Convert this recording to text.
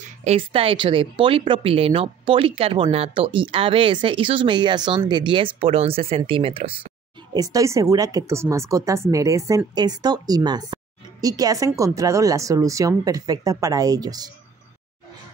Está hecho de polipropileno, policarbonato y ABS y sus medidas son de 10 por 11 centímetros. Estoy segura que tus mascotas merecen esto y más, y que has encontrado la solución perfecta para ellos.